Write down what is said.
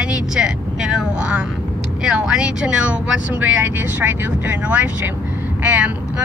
I need to know, I need to know what some great ideas should I do during the live stream. And